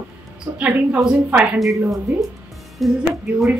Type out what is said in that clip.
So 13,500లో ఉంది. This is a beautiful.